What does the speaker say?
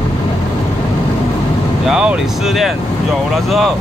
然后你试电有了之后。